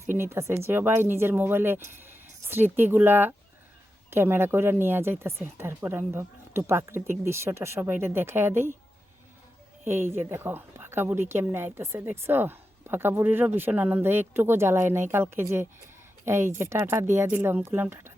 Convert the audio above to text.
নিতেছে, সবাই নিজের মোবাইলে স্মৃতিগুলা ক্যামেরা করে নিয়ে যাইতেছে। তারপরে আমি ভাবলাম একটু প্রাকৃতিক দৃশ্যটা সবাইরে দেখাইয়া দেই। এই যে দেখো পাকা বুড়ি কেমনে আইতেছে, দেখছো? পাকা বুড়িরও ভীষণ আনন্দ, একটুকু জ্বালায় নাই। কালকে যে এই যে টাটা দিয়া দিলাম, বললাম টাটা।